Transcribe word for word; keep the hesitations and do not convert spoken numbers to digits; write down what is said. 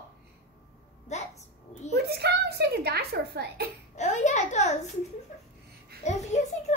That's weird. Well, this kind of looks like a dinosaur foot. Oh yeah, it does. If you think